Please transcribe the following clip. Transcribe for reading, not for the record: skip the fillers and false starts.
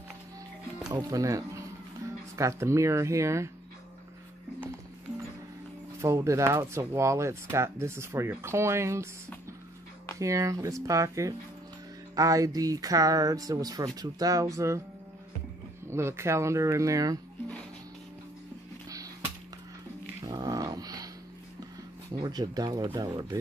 Open it. It's got the mirror here. Fold it out. It's a wallet. It's got, this is for your coins here, this pocket. ID cards. It was from 2000. A little calendar in there. Where's your dollar dollar bill?